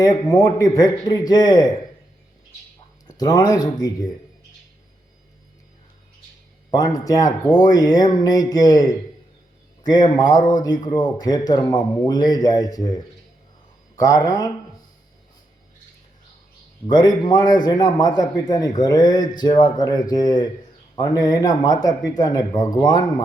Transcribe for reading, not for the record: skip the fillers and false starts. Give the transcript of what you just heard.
એક મોટી ફેક્ટરી છે, ત્રણેય સુખી છે, પણ ત્યાં કોઈ એમ નહીં કે મારો દીકરો ખેતરમાં મૂલે જાય છે. કારણ ગરીબ માણસ એના માતા પિતાની ઘરે જ સેવા કરે છે અને એના માતા પિતાને ભગવાન.